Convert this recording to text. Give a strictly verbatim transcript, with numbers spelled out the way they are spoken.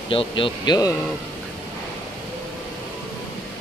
Joke, joke, joke.